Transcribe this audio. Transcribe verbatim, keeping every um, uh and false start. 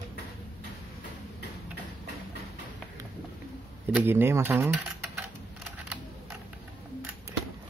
Jadi gini masangnya.